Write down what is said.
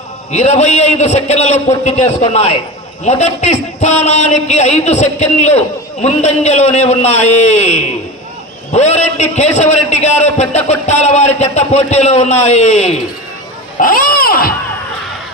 25 సెకండ్లలో పూర్తి చేసుకున్నాయి. మొదటి స్థానానికి 5 సెకండ్లు ముందంజలోనే ఉన్నాయి. బోరెడ్డి కేశవరెడ్డి గారు పెద్ద కొట్టాల వారి జత పోటీలో ఉన్నాయి.